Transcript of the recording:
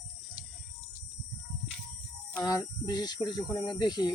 আর বিশেষ করে যখন আমরা দেখি।